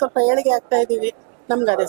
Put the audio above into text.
ಸ್ವಲ್ಪ ಏಳಿಗೆ ಆಗ್ತಾ ಇದೀವಿ, ನಮ್ಗೆ ಅದೇ.